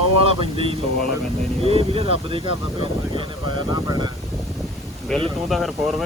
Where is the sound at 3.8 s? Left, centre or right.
Centre.